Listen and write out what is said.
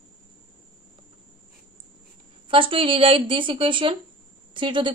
First we rewrite this equation 3 to the